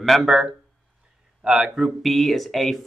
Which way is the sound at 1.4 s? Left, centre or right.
Right.